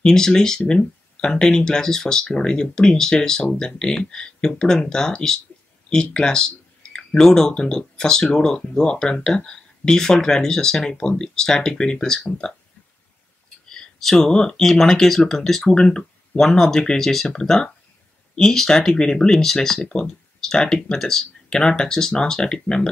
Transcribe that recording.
Initialize when containing classes first load. ఇది ఎప్పుడు initialise అవుద్దంటే ఎప్పుడంతా ఈ క్లాస్ లోడ్ అవుతుందో, ఫస్ట్ లోడ్ అవుతుందో అప్పుడంతా default values assign అయిపోద్ది స్టాటిక్ వేరియబుల్స్కి అంతా. సో ఈ మన కేసులో అంటే student 1 object create చేసేప్పుడు ఈ static variable initialise అయిపోద్ది. Static methods cannot access non static members.